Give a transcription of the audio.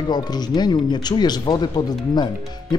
Jego opróżnieniu nie czujesz wody pod dnem. Nie.